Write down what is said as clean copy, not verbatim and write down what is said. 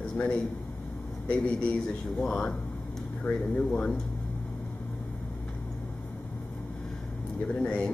As many AVDs as you want. Create a new one. Give it a name.